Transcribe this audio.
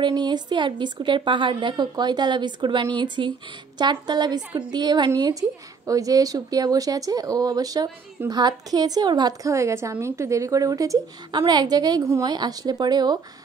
নিয়ে এসেছি। আর বিস্কুটের পাহাড় দেখো, কয়তলা বিস্কুট বানিয়েছি, চারতলা বিস্কুট দিয়ে বানিয়েছি। ওই যে সুপ্রিয়া বসে আছে, ও অবশ্য ভাত খেয়েছে, ওর ভাত খাওয়া হয়ে গেছে। আমি একটু দেরি করে উঠেছি, আমরা এক জায়গায় ঘুমাই, আসলে পরে ও।